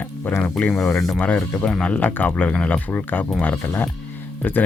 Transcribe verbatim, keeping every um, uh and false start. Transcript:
அப்புறம் அந்த புளிய மரம் ஒரு ரெண்டு மரம் இருக்குது. அப்புறம் நல்லா காப்பில் இருக்குது, நல்லா ஃபுல் காப்பு மரத்தில். பிரச்சனை.